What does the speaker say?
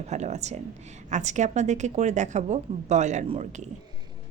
ভালো আছেন। আজকে আপনাদেরকে করে দেখাবো ব্রয়লার মুরগি।